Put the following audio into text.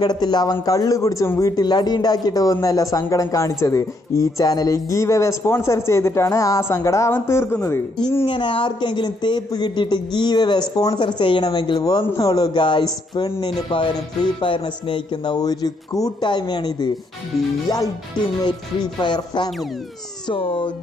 സങ്കടത്തിൽ അവൻ കള്ളു കുടിച്ചും വീട്ടിൽ അടിയുണ്ടാക്കിയിട്ട് ഒന്നല്ല സങ്കടം കാണിച്ചത്. ഈ ചാനലിൽ give away sponsor ചെയ്തിട്ടാണ് ആ സങ്കടം അവൻ തീർക്കുന്നത്. ഇങ്ങനെ ആർക്കെങ്കിലും തേപ്പ് കിട്ടിയിട്ട് give away sponsor ചെയ്യണമെങ്കിൽ വന്നോളൂ ഗായ്സ്. പെണ്ണിന് പകരം ഫ്രീ ഫയറിനെ സ്നേഹിക്കുന്ന ഒരു കൂട്ടായ്മയാണിത്, the ultimate Free Fire family. So.